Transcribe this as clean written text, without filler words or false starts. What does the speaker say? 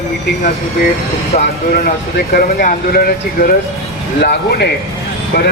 Meeting असू दे, तुमचं आंदोलन असू दे, खरं म्हणजे आंदोलनाची गरज लागू नये.